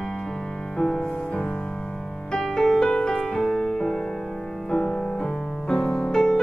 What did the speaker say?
(no speech)